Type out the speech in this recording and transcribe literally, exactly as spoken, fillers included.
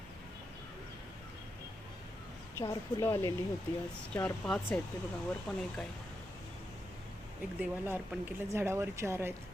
चार फुलं आलेली होती आज, चार पाच आहेत ते बघा, वर पण एक आहे. एक देवाला अर्पण केलं. झाडावर चार आहेत.